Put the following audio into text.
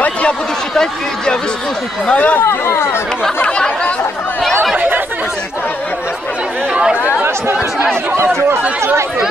Давайте я буду считать впереди, а вы слушайте. На раз делайте.